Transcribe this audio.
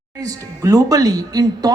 Globally in top.